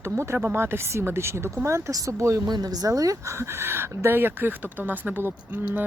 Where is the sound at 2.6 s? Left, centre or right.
Right.